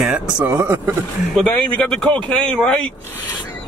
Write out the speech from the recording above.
So. But Naeem, you got the cocaine, right?